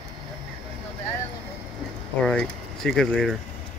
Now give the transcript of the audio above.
Alright, see you guys later.